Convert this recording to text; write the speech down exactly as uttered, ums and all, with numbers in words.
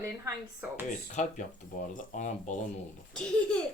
Hangisi olur? Evet, kalp yaptı bu arada. Anam balon oldu.